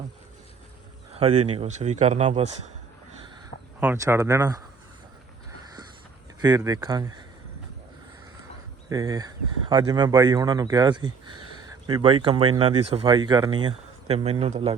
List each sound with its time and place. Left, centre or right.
1.1 s speech: centre
3.8 s speech: centre
6.4 s speech: centre
8.9 s speech: centre